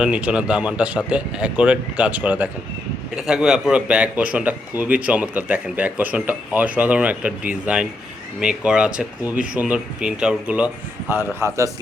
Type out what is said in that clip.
নিচনের দামানটার সাথে অ্যাকুরেট কাজ করা। দেখেন, এটা থাকবে আপনার ব্যাক পোর্শনটা খুবই চমৎকার। দেখেন, ব্যাক পোর্শনটা অসাধারণ একটা ডিজাইন মেক করা আছে, খুবই সুন্দর প্রিন্ট আউটগুলো। আর হাতার।